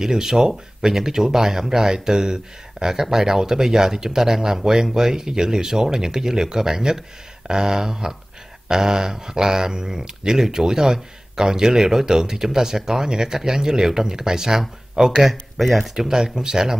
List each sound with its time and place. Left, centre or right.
0.0 s speech: centre
15.6 s speech: centre
15.9 s speech: centre